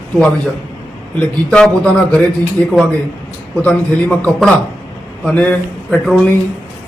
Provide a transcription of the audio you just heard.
તું આવી જા. એટલે ગીતા પોતાના ઘરેથી 1 વાગે પોતાની થેલીમાં કપડાં અને પેટ્રોલની